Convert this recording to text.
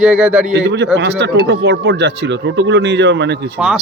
জায়গায় দাঁড়িয়ে এই যে বলছে 5টা টোটো পরপর যাচ্ছিল, টোটোগুলো নিয়ে যাওয়ার মানে কি ছিল?